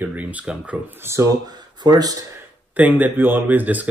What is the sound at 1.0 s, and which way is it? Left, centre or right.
Speech, right.